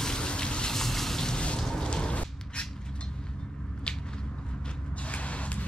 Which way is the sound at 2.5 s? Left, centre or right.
Left.